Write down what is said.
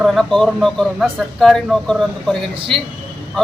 ಪೌರ ನೌಕರರನ್ನ ಸರ್ಕಾರಿ ನೌಕರರೆಂದು ಪರಿಗಣಿಸಿ.